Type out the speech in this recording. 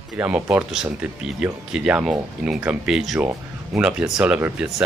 Arriviamo a Porto Sant'Elpidio, chiediamo in un campeggio una piazzola per piazzare